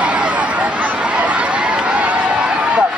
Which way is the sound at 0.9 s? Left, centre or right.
Right.